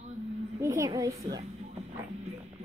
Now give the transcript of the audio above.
You can't really see it.